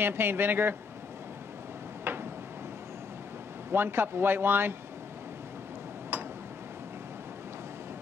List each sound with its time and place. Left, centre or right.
0.0 s speech: right
2.1 s a sound: right
3.7 s speech: right